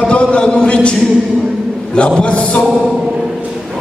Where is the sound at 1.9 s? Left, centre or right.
Left.